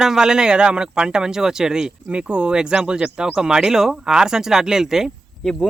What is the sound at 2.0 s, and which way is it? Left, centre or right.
Speech, right.